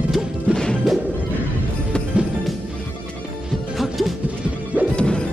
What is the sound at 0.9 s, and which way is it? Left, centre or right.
Smash, centre.